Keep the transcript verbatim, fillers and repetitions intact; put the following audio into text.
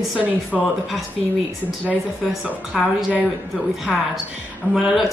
Sunny for the past few weeks, and today's the first sort of cloudy day that we've had, and when I looked